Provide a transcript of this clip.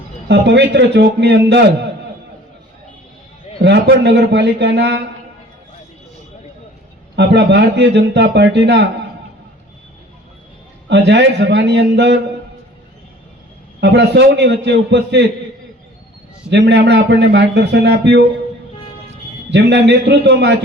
આ પવિત્ર ચોકની અંદર રાપર નગરપાલિકાના આપણા ભારતીય જનતા પાર્ટીના આ જાહેર સભાની અંદર આપણા સૌની વચ્ચે ઉપસ્થિત, જેમણે હમણાં આપણને માર્ગદર્શન આપ્યું, જેમના નેતૃત્વમાં.